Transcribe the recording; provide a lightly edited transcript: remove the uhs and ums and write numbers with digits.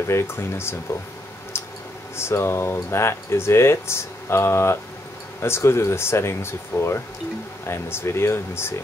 Very clean and simple. So that is it. Let's go through the settings before I end this video. You can see.